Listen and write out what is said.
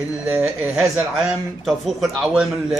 هذا العام تفوق الأعوام.